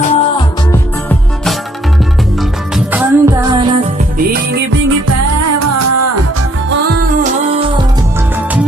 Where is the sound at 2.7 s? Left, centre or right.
Centre.